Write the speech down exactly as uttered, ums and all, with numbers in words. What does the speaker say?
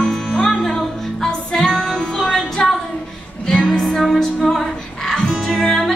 Oh no, I'll sell 'em for a dollar. There is so much more after I'm a